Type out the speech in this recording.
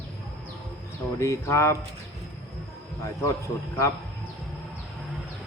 สวัสดีครับ ถ่ายทอดสดครับ